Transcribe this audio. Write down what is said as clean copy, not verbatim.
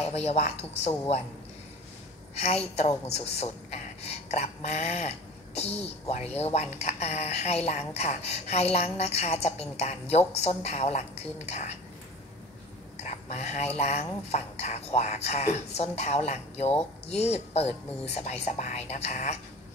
อวัยวะทุกส่วน ให้ตรงสุดๆกลับมาที่ Warrior One ค่ะ High Lunge ค่ะ High Lunge นะคะจะเป็นการยกส้นเท้าหลังขึ้นค่ะ กลับมา High Lunge ฝั่งขาขวาค่ะ ส้นเท้าหลังยก ยืดเปิดมือสบายๆนะคะ